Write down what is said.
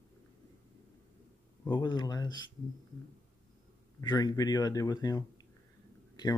What was the last drink video I did with him? Can't